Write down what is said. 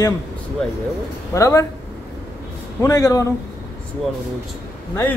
એમ. સુવાઈ જાય. બરાબર, હું નહીં કરવાનું? સુવાનું રોજ. નહીં.